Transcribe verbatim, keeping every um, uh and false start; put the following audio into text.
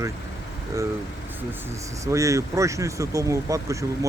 е, своєю прочністю в тому випадку, що ви